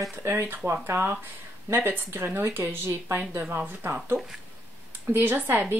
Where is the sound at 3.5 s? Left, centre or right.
Right.